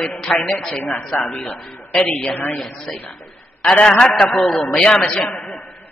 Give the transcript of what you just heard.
ထိုင်တဲ့အချိန်ကစပြီးတော့ အဲ့ဒီယဟန်ရဲ့စိတ်ဟာ အရဟတဖို့ကိုမရမချင်း။